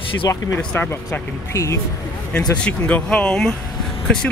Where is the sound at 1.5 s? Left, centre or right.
Left.